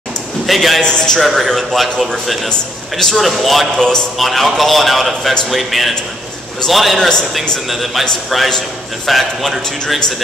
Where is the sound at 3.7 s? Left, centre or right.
Centre.